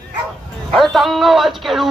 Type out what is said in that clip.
আরে দাঙ্গাবাজকে।